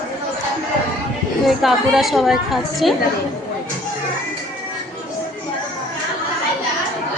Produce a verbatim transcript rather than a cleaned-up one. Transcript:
এই কাকুরা সবাই খাচ্ছে।